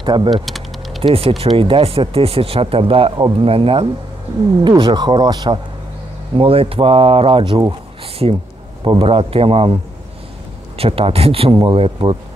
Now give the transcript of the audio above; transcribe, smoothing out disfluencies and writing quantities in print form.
Тебе тисячу і 10 тисяч тебе обмене. Дуже хороша молитва, раджу всім побратимам читати цю молитву.